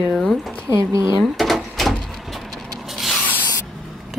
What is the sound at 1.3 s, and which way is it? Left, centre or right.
Rub, centre.